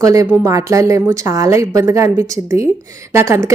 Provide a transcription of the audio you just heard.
మాట్లాడలేము, చాలా ఇబ్బందిగా అనిపించింది నాకు. అందుకే.